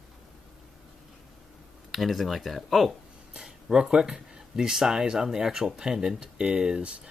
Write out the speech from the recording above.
Anything like that. Oh, real quick, the size on the actual pendant is